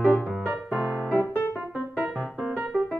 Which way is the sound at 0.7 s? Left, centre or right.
Right.